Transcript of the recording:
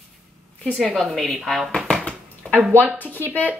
He's gonna go on the maybe pile. I want to keep it.